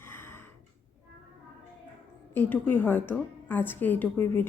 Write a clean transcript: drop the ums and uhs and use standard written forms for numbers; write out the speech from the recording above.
এইটুকুই হয়তো আজকে, এইটুকুই ভিডিও।